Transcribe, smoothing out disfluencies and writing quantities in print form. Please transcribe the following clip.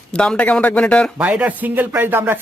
দামটা কেমন রাখবেন এটার? ভাই, এটার সিঙ্গেল প্রাইস দাম রাখছি।